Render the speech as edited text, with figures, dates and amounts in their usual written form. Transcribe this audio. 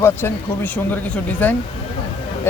পাচ্ছেন খুবই সুন্দর কিছু ডিজাইন।